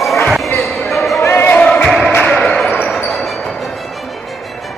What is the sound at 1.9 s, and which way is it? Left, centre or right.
Music, centre.